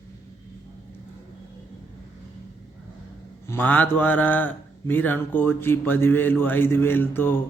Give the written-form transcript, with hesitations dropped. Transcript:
మా ద్వారా మీరు అనుకోవచ్చు 10,000 5,000తో.